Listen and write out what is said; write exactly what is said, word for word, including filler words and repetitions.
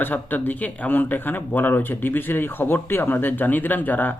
সাতটার দিকে, এমনটা এখানে বলা রয়েছে। ডিভিসির এই খবরটি আপনাদের জানিয়ে দিলাম। যারা।